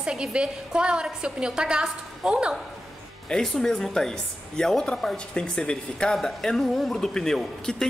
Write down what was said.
Consegue ver qual é a hora que seu pneu está gasto ou não. É isso mesmo, Thaís. E a outra parte que tem que ser verificada é no ombro do pneu, que tem